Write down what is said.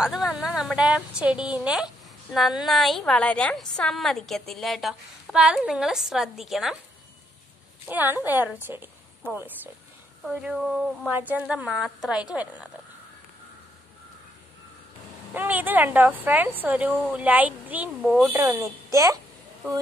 അത് വന്നാൽ നമ്മുടെ ചെടീനെ നന്നായി വളരാൻ സമ്മതിക്കത്തില്ല കേട്ടോ. അപ്പോൾ അത് നിങ്ങൾ ശ്രദ്ധിക്കണം. ഇതാണ് വേറൊരു ചെടി, ബോളിസ് ചെടി, ഒരു മജന്ത മാത്രമായിട്ട് വരുന്നത്. നിങ്ങൾ ഇത് കണ്ടോ ഫ്രണ്ട്സ്, ഒരു light green border വന്നിട്ട്.